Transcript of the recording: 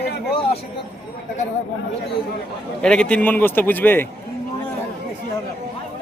এটা কি 3 মণ গোস্ত বুঝবে?